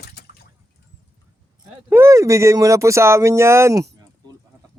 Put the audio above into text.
Uy, bigay mo na po sa amin yan.